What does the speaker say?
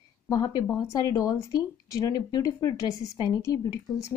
वहाँ पे बहुत सारी डॉल्स थी जिन्होंने ब्यूटीफुल ड्रेसेस पहनी थी, ब्यूटीफुल्स।